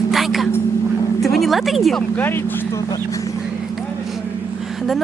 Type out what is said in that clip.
Танька, ты поняла, ты где? Там горит что-то. Да.